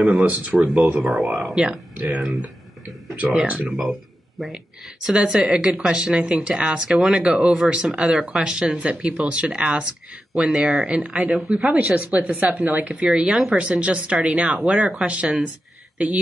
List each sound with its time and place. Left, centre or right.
0.2 s speech: right
0.6 s speech: centre
1.1 s speech: centre
1.5 s speech: centre
2.0 s speech: right
3.4 s speech: right
4.4 s speech: centre
5.1 s speech: centre